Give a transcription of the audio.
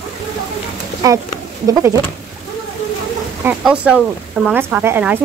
And Dimple Fidget. And also Among Us Puppet, and I